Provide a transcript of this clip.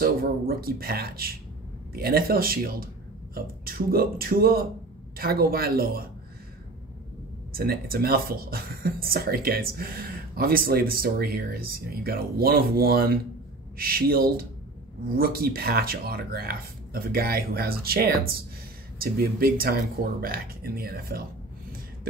Silver rookie patch, the NFL Shield of Tua Tagovailoa. It's a mouthful. Sorry, guys. Obviously, the story here is, you've got a one-of-one Shield rookie patch autograph of a guy who has a chance to be a big-time quarterback in the NFL.